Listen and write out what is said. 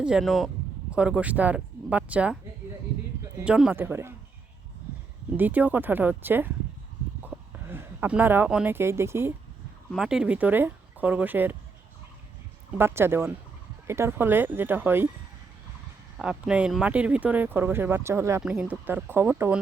যেন খরগোশ তার বাচ্চা জন্মাতে পারে। দ্বিতীয় কথাটা হচ্ছে, আপনারা অনেকেই দেখি মাটির ভিতরে খরগোশের বাচ্চা দেওয়ান। এটার ফলে যেটা হয়, আপনি মাটির ভিতরে খরগোশের বাচ্চা হলে আপনি কিন্তু তার খবরটা।